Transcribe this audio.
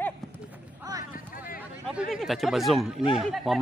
Kita coba zoom ini.